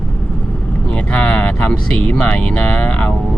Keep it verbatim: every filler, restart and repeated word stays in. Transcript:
เนี่ยถ้าทำสีใหม่นะ เอา